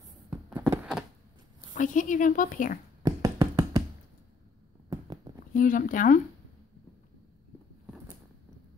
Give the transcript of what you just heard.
Why can't you jump up here? Can you jump down?